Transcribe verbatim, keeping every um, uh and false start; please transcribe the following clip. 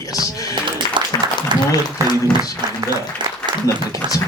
Years ಮೂವತ್ತೈದು ವರ್ಷಗಳಿಂದ ನನ್ನ ಹತ್ರ ಕೆಲಸ.